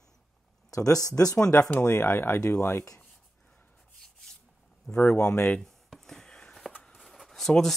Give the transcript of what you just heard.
So this one definitely I do like. Very well made. So we'll just